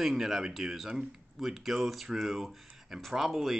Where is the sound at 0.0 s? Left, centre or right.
Centre.